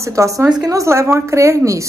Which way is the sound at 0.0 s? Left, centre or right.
Right.